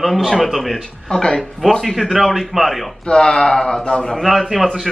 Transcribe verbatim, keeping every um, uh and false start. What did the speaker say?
No musimy to mieć. Okej. Włoski hydraulik Mario. Ta, dobra. Nawet nie ma co się.